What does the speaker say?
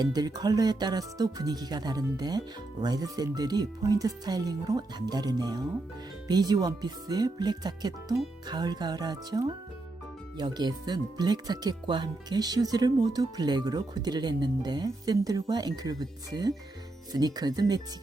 샌들 컬러에 따라서도 분위기가 다른데 red 샌들이 포인트 styling으로 남다르네요. 베이지 원피스에 블랙 자켓도 가을가을하죠? 여기에 쓴 블랙 자켓과 함께 shoes를 모두 블랙으로 코디를 했는데 샌들과 ankle 부츠, 스니커즈 매치.